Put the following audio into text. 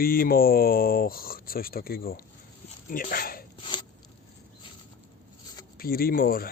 Pirimoch, coś takiego. Nie. Pirimor.